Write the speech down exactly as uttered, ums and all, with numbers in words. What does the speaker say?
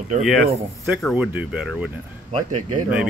Yeah, durable. Thicker would do better, wouldn't it? Like that gator. Maybe.